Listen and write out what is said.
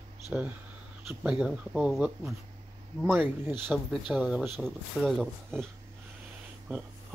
So just make it all maybe some bits of it, I don't know. But.